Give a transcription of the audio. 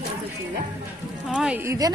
ఇదే.